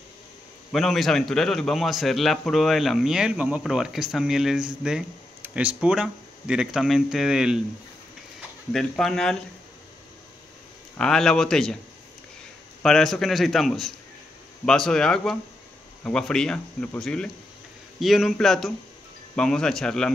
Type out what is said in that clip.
Bueno, mis aventureros, vamos a hacer la prueba de la miel. Vamos a probar que esta miel es pura, directamente del panal a la botella. Para eso, ¿qué necesitamos? Vaso de agua, agua fría, lo posible. Y en un plato vamos a echar la